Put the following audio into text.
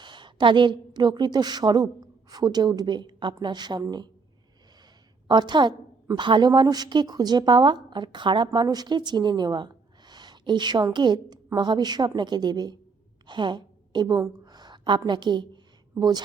তাদের প্রকৃত স্বরূপ ফুটে উঠবে আপনার সামনে। অর্থাৎ ভালো মানুষকে খুঁজে পাওয়া আর খারাপ মানুষকে চিনে নেওয়া, এই সংকেত মহাবিশ্ব আপনাকে দেবে। হ্যাঁ, এবং আপনাকে বোঝা।